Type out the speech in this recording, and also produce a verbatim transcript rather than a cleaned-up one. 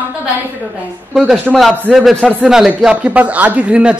का बेनिफिट उठाएं। कोई कस्टमर आपसे वेबसाइट से ना लेके आपके पास आके खरीदना।